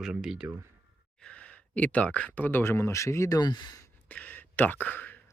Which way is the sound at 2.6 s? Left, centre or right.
Left.